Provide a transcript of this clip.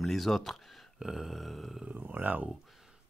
Les autres, voilà,